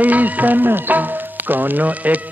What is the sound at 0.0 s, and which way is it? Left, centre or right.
Music, right.